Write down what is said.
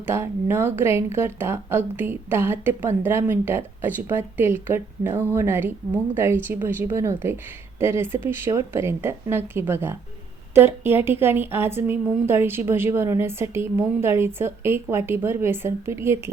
न ग्राइंड करता अगदी 10 ते 15 मिनिटात अजिबात तेलकट न होणारी मूग डाळीची भजी बनवते. तर रेसिपी शेवटपर्यंत नक्की बघा. तर या ठिकाणी आज मी मूग डाळीची भजी बनवण्यासाठी मूग डाळीचं एक वाटीभर बेसन पीठ घेतलं.